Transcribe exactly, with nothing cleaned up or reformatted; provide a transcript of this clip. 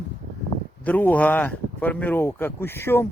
Друга формировка кущом.